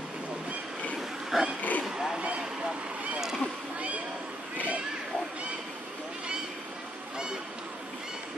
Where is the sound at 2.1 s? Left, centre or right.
Right.